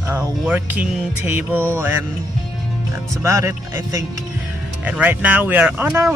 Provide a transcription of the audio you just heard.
A working table, and that's about it, I think. And right now we are on our